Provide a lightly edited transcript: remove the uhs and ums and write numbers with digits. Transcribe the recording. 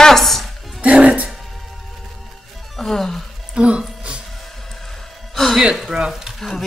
Yes! Damn it! Oh. Shit, bro.